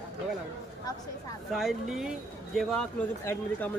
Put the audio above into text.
बघा लागेल. अक्षय सागर. सायली जेव्हा क्लोजअप ॲडमध्ये काम.